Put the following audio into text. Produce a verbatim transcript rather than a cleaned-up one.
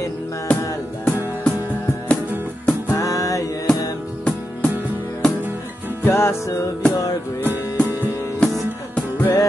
In my life, I am here because of your grace. Forever.